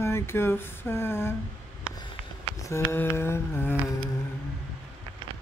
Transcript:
Like a feather.